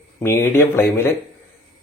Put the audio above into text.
Medium ഫ്ലെയിമിൽ.